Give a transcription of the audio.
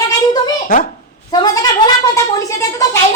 काय देऊ तुम्ही? हा? समजलं का? बोला, कोणता पोलीस येते तो शाही.